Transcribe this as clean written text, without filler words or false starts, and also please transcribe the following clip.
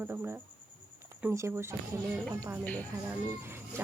তোমরা নিচে বসে খেলে এরকম পা মেলে খাবে। আমি।